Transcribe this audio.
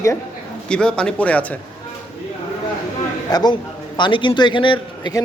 কিভাবে পানি পড়ে আছে, এবং পানি কিন্তু এখানে।